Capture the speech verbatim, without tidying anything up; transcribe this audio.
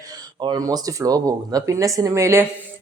Almost flow പോകുന്നത്. പിന്നെ സിനിമയിൽ.